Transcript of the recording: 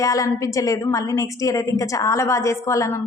చేయాలనిపించలేదు. మళ్ళీ next year అయితే ఇంకా చాలా బాగా చేసుకోవాలని.